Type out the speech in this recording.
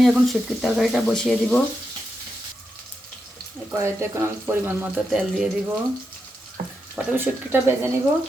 এখন শুটকির তরকারিটা বসিয়ে দিব। কড়াইতে এখন আমি পরিমাণ মতো তেল দিয়ে দিব। প্রথমে শুটকিটা ভেজে নিব।